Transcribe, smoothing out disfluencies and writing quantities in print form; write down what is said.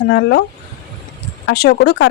శాసనాల్లో అశోకుడు.